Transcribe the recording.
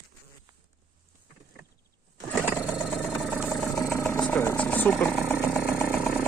Опускається супер.